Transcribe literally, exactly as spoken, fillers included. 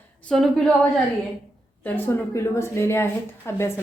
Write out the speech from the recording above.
सोनू पिलू, आवाज आ रही है? तर सोनू पिलू बसलेले आहेत अभ्यासाला.